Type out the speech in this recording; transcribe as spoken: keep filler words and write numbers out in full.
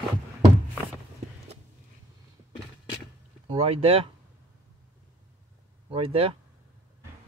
Right there, right there.